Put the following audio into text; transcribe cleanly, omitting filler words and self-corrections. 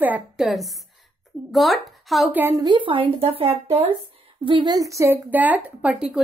Factors. Got? How can we find the factors? We will check that particular.